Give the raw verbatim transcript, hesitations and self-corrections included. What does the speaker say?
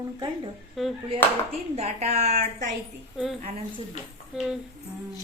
ಉಣ್ಕೊಂಡು ಪುಳಿಯೋಗರೆ ತಿಂದು ಆಟ ಆಡ್ತಾ ಐತಿ ಆನಂದ್ ಸೂರ್ಯ. ಹ್ಮ್. ಹ್ಮ್.